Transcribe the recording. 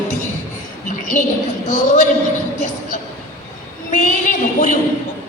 മണ്ണിനൊക്കെ എന്തോരം വ്യത്യാസങ്ങൾ. മേലെ ഒരു.